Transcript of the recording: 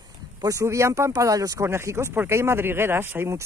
Pues subían pan para los conejicos porque hay madrigueras, hay muchos.